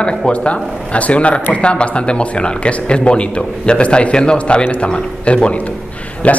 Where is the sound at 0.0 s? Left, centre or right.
Centre.